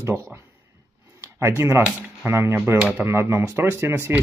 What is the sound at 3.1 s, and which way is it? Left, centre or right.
Speech, right.